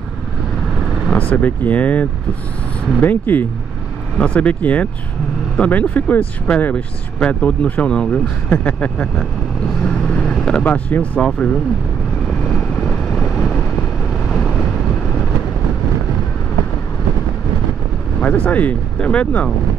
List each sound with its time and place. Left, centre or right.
1.1 s speech: centre
9.8 s vehicle: centre
10.6 s speech: centre
12.5 s vehicle: centre
18.2 s speech: centre